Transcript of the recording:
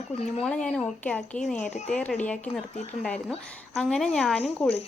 കുഞ്ഞുമോളെ ഞാൻ ഓക്കെ ആക്കി നേരത്തെ റെഡിയാക്കി നിർത്തിയിട്ടുണ്ടായിരുന്നു. അങ്ങനെ ഞാനും കുളിച്ചു.